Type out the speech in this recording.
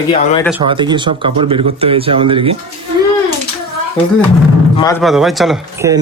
কি আলমারিটা সরাতে গিয়ে সব কাপড় বের করতে হয়েছে আমাদেরকে, বুঝলে? মাছ ভাতো ভাই, চলো খেয়ে।